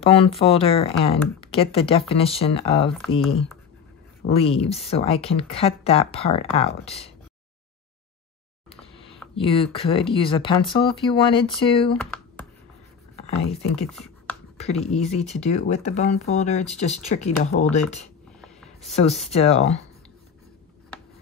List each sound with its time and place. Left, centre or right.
0.0 s speech: centre
9.3 s speech: centre
13.3 s speech: centre
15.1 s speech: centre
18.4 s a sound: centre
19.2 s speech: centre